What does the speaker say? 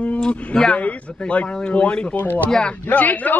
days, like 24. Yeah. Yeah, Jake.